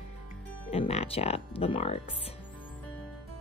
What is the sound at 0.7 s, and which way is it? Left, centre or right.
Speech, centre.